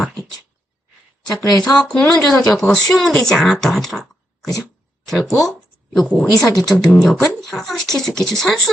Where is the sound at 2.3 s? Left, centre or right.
Left.